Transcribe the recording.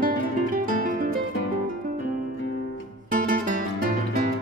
(no speech)